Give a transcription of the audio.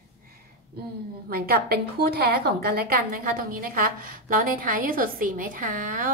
เหมือนกับเป็นคู่แท้ของกันและกันนะคะ ตรงนี้นะคะ แล้วในท้ายที่สุดสี่ไม้เท้า